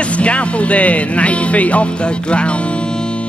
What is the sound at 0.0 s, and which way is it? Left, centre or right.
Music, left.